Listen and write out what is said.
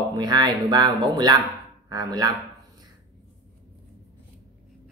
12, 13, 14, 15. 15.